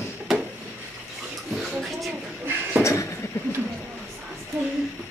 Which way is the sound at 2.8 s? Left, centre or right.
Left.